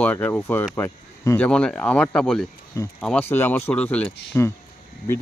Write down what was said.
উপকার পায়। যেমন আমারটা বলি, আমার ছেলে, আমার ছোট ছেলে।